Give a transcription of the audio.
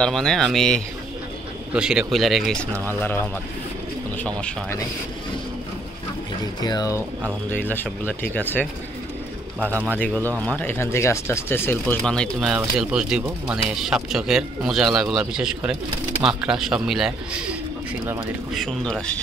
তার মানে আমি রশিটা খুলে রেখেছিলাম, আল্লাহর রহমত কোনো সমস্যা হয়নি। এদিকেও আলহামদুলিল্লাহ সবগুলো ঠিক আছে। বাঘা মাদিগুলো আমার এখান থেকে আস্তে আস্তে সেলপোস্ট বানাইতে, সেলপোস্ট দিব, মানে সাপ চোখের মোজালাগুলো বিশেষ করে মাকড়া সব মিলায়। সিলভার মাদির খুব সুন্দর আসছে।